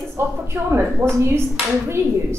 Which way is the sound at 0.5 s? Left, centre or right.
Right.